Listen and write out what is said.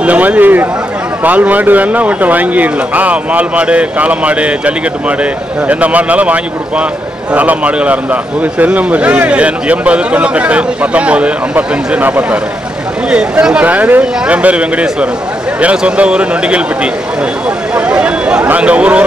இந்த மாதிரி பால் மாடு வேணா உங்கள்கிட்ட வாங்கிடலாம். மால் மாடு, காளை மாடு, ஜல்லிக்கட்டு மாடு, எந்த மாடுனாலும் வாங்கி கொடுப்போம். நல்ல மாடுகளாக இருந்தா. உங்கள் செல் நம்பர் சொல்லுங்க. 80 98 19 55 46. உங்கள் பேர்? என் பேர் வெங்கடேஸ்வரன். எனக்கு சொந்த ஊர் நொண்டிகல்பட்டி. நாங்கள் ஊர் ஊர்.